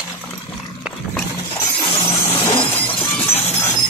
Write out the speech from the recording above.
(no speech)